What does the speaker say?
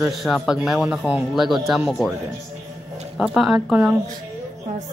Siya pag meron akong Lego Demogorgon. Papa-add ko lang.